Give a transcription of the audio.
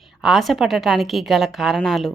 ఆశపడటానికి గల కారణాలు.